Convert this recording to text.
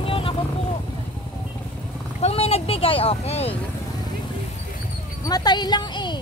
Yun, ako po. Pag may nagbigay, okay. Matay lang eh.